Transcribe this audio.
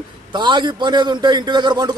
తాగి పనేది ఉంటే ఇంటి దగ్గర పండుకో.